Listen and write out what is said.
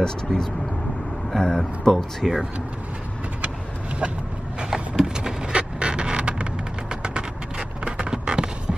To these bolts here.